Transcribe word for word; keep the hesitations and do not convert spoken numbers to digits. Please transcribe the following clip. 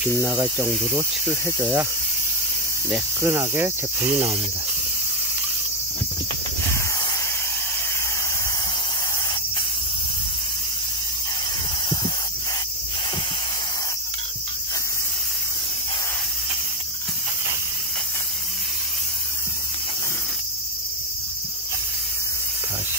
빗나갈 정도로 칠을 해줘야 매끈하게 제품이 나옵니다. 다시.